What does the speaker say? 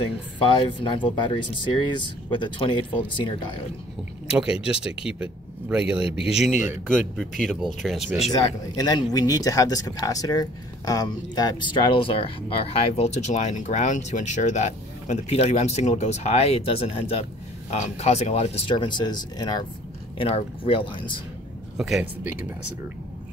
5 9-volt batteries in series with a 28-volt Zener diode. Okay, just to keep it regulated, because you need good repeatable transmission. Exactly. And then we need to have this capacitor that straddles our high voltage line and ground to ensure that when the PWM signal goes high, it doesn't end up causing a lot of disturbances in our rail lines. Okay. It's the big capacitor.